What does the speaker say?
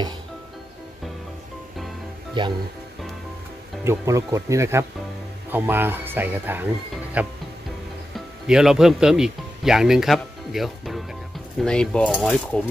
อย่าง หยกมรกตนี่นะครับ เอามาใส่กระถางนะครับ เดี๋ยวเราเพิ่มเติมอีกอย่างหนึ่งครับเดี๋ยวมาดูกันครับในบ่อหอยขม